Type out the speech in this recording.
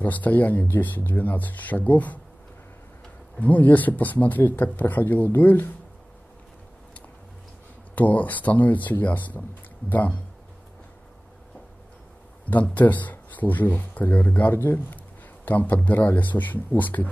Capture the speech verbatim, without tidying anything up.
Расстояние десять-двенадцать шагов. Ну, если посмотреть, как проходила дуэль, то становится ясно. Да, Дантес служил в кавалергарде, там подбирались очень узкой.